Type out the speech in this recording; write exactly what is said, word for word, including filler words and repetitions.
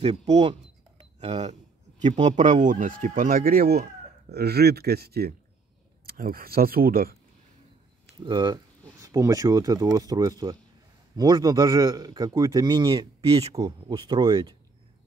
По э, теплопроводности, по нагреву жидкости в сосудах э, с помощью вот этого устройства. Можно даже какую-то мини-печку устроить.